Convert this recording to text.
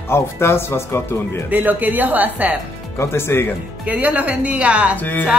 Auf das, was Gott tun wird. De lo que Dios va a hacer. Gottes Segen. Que Dios los bendiga. Tschüss.